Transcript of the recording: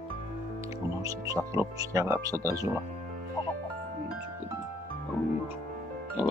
Γνώρισα τους ανθρώπους και αγάπησα τα ζώα.